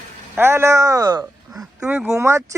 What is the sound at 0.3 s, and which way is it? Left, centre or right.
Speech, centre.